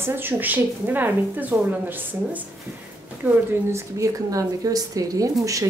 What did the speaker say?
Çünkü şeklini vermekte zorlanırsınız. Gördüğünüz gibi yakından da göstereyim. Yumuşacık.